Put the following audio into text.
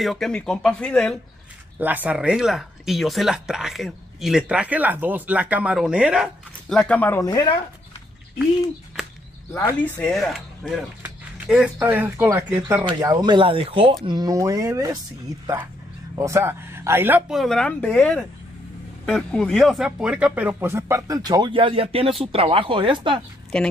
Yo que mi compa Fidel las arregla y yo se las traje. Y le traje las dos, la camaronera y la lisera. Miren, esta es con la que está rayado, me la dejó nuevecita. O sea, ahí la podrán ver percudida, o sea, puerca, pero pues es parte del show, ya tiene su trabajo esta.